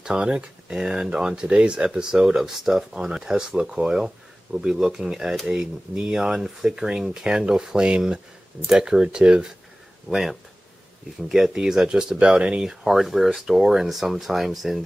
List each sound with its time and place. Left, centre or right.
0.0 s speech: centre
10.0 s speech: centre
12.6 s speech: centre